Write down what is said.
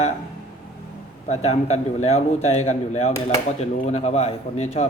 ประจำกันอยู่แล้วรู้ใจกันอยู่แล้วเนี่ยเราก็จะรู้นะครับว่าไอ้คนนี้ชอบ